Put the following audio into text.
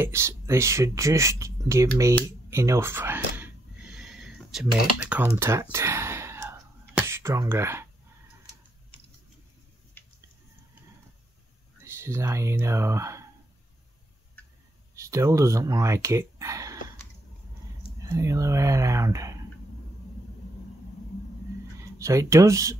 This should just give me enough to make the contact stronger. This is how you know. Still doesn't like it. The other way around. So it does.